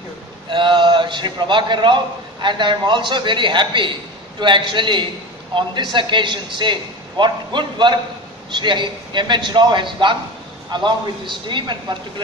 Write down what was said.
Shri Prabhakar Rao, and I am also very happy to actually on this occasion say what good work Shri M.H. Rao has done along with his team, and particularly.